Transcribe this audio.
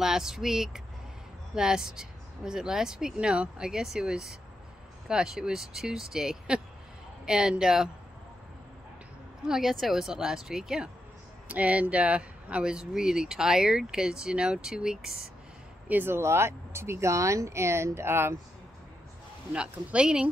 Last week. Was it last week? No, I guess it was, gosh, it was Tuesday. And, well, I guess that was last week, yeah. And I was really tired because, you know, 2 weeks is a lot to be gone, and I'm not complaining.